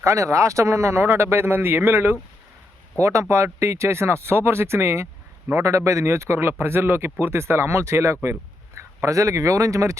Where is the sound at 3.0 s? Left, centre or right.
Right.